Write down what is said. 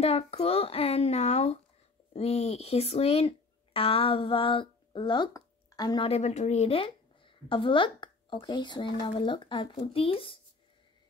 Darkul, and now we Hisuian Avalugg. I'm not able to read it. Avalugg. Okay, Hisuian Avalugg. I'll put these.